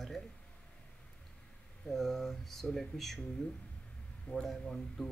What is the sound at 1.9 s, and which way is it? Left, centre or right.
Speech, centre.